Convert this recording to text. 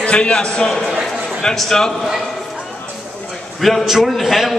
Okay, yeah, so next up, we have Jordan Hamilton.